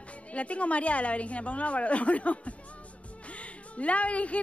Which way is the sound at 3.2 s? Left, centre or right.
Left.